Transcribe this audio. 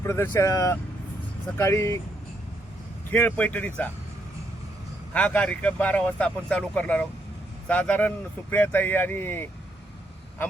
प्रदर्शन सकाळी खेळ पैठणीचा हा कार्यक्रम 12 वाजता आपण चालू करणार आहोत. साधारण सुप्रियाताई आणि.